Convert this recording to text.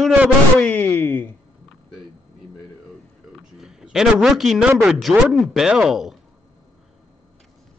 Bowie. He made it OG. And a rookie number, Jordan Bell.